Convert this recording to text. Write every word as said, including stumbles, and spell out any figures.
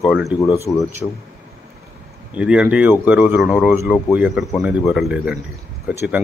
Quality కూడా చూడొచ్చు. ఇది అంటే ఒక రోజు రెండో రోజులో పోయి అక్కడ కొనేది బరలేదండి ఖచ్చితంగా.